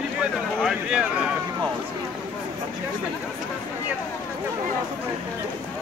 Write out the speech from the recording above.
Поэтому было видно, что поднималось. От Жигулей.